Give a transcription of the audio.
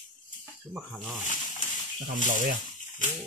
Maj kham no. Maj kham nplaum yog.